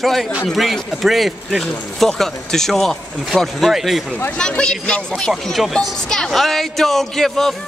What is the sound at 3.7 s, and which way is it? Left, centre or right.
Speech, centre.